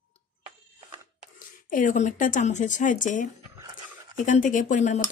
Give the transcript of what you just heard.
এরকম একটা চামচের সাহায্যে এখান থেকে পরিমাণ মতো।